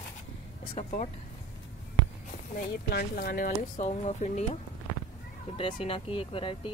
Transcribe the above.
इसका पॉट। मैं ये प्लांट लगाने वाली हूँ, सॉन्ग ऑफ इंडिया, जो ड्रेसिना की एक वैरायटी।